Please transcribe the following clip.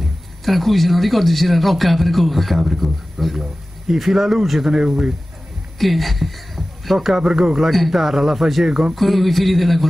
Tra cui, se non ricordo, c'era Rocca Percoco. Rocca Percoco, proprio. I filaluce tenevo qui. Che? Rocca Percoco, la chitarra la facevo con i fili della corrente.